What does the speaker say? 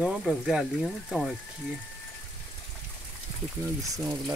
Sombra, as galinhas não estão aqui. Procurando sombra lá.